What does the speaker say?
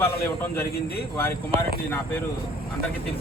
ఇవ్వటం జరిగింది. వారి కుమారుడిని, నా పేరు అందరికీ తెలుసు.